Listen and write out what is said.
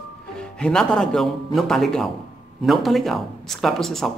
Renato Aragão não tá legal. Não tá legal. Diz que vai processar o